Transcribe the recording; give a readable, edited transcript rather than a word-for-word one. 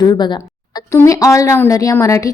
बघा. तुम्ही ऑलराऊंडर या मराठी.